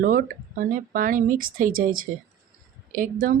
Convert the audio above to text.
લોટ અને પાણી મિક્સ થઈ જાય છે એકદમ.